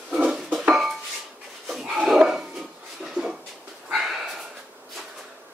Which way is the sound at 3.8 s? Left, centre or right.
Centre.